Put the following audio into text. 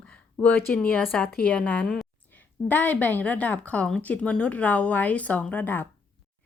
เวอร์จิเนีย ซาเทียนั้น ได้แบ่งระดับของจิตมนุษย์เราไว้สองระดับ